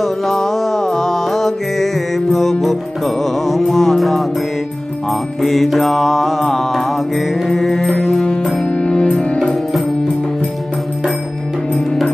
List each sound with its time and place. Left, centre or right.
0.0 s music: centre
5.4 s mantra: centre
8.6 s music: left